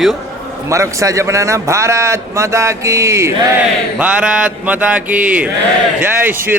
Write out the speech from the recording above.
మరొకసారి చెప్పనా, భారత్ మాతాకి, భారత్ మాతాకి జై శ్రీ.